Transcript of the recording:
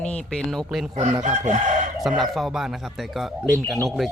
นี่เป็นนกเล่นคนนะครับผมสำหรับเฝ้าบ้านนะครับ แต่ก็เล่นกับนกด้วย